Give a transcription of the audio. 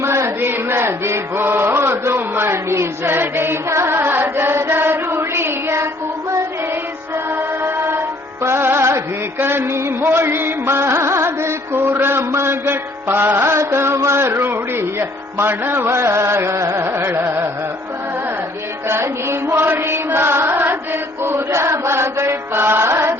மதிநதி போதும் மணி சடைநாதருளிய குமரேசா. பாகு கனி மொழி மாது குரமகள் பாதமருளிய மணவாள. கனி மொழி மாது குரமகள் பாத.